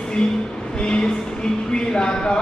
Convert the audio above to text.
Is equilateral.